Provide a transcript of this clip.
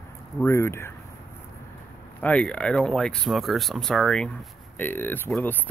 Rude. I don't like smokers. I'm sorry. It's one of those